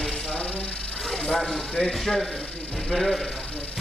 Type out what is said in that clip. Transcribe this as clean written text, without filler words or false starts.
Саша, ты еще не берешь.